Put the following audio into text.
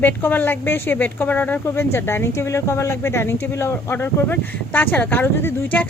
Bed cover লাগবে সে bed cover order করবেন, যার ডাইনিং টেবিলের কভার লাগবে dining table order করবেন। তাছাড়া কারো যদি দুইটা।